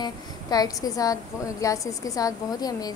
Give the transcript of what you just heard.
Tights के साथ, glasses के साथ, बहुत ही अमेजिंग।